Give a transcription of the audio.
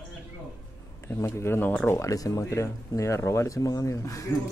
Es más que creo no va a robar ese man, creo. Ni va a robar ese man, amigo.